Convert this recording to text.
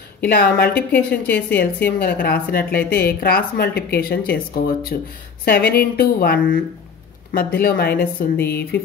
ఇలా మల్టిప్లికేషన్ చేసి ఎల్సిఎం కనుక రాసినట్లయితే క్రాస్ మల్టిప్లికేషన్ చేసుకోవచ్చు. 7 ఇంటూ 1 మధ్యలో మైనస్ ఉంది.